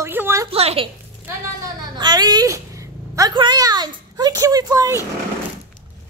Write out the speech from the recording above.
You want to play? No. A crayons! Can we play?